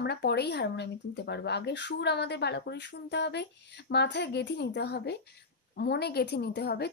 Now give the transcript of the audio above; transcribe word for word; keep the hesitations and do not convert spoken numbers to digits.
আমরা পরেই হারমোনিয়ামে তুলতে পারবো। আগে সুর আমাদের ভালো করে শুনতে হবে, মাথায় গেঁথে নিতে হবে, মনে গেঁথে নিতে হবে।